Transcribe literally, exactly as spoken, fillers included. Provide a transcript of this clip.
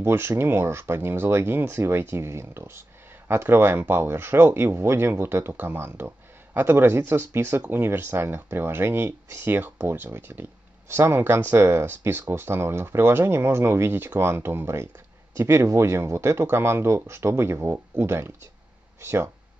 Больше не можешь под ним залогиниться и войти в Windows. Открываем PowerShell и вводим вот эту команду. Отобразится список универсальных приложений всех пользователей. В самом конце списка установленных приложений можно увидеть Quantum Break. Теперь вводим вот эту команду, чтобы его удалить. Все.